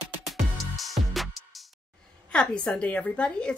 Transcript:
Happy Sunday, everybody. It's